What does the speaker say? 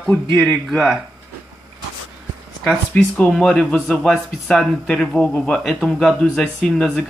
Берега Каспийского моря вызывает специальную тревогу в этом году из-за сильно.